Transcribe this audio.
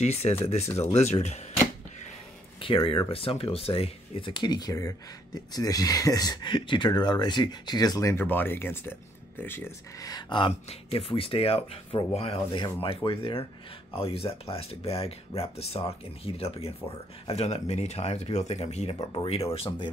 She says that this is a lizard carrier, but some people say it's a kitty carrier. See, there she is. She turned around. She just leaned her body against it. There she is. If we stay out for a while, they have a microwave there. I'll use that plastic bag, wrap the sock, and heat it up again for her. I've done that many times. People think I'm heating up a burrito or something.